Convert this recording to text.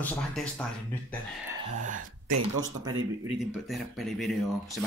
Tuossa vähän testailin nytten. Tein tosta peli, yritin tehdä pelivideoa. Se.